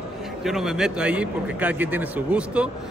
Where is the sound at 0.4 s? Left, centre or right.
Centre.